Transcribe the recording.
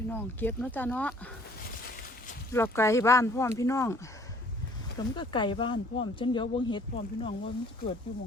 พี่น้องเก็บเนาะจ้าเนาะ เราไกลบ้านพร้อมพี่น้อง แล้วมันก็ไกลบ้านพร้อมฉันเดี๋ยวเบิ่งเห็ดพร้อมพี่น้องว่ามันเกิดอยู่หม้อง